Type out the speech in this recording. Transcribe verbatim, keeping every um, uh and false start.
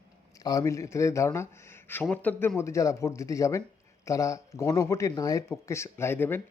আওয়ামী নেতাদের ধারণা, সমর্থকদের মধ্যে যারা ভোট দিতে যাবেন তারা গণভোটে নায়ের পক্ষে রায় দেবেন।